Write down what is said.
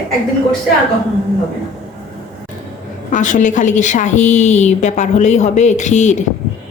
একদিন করছে আর কখনো হবে না। আসলে খালি কি শাহি ব্যাপার হলেই হবে ক্ষীর?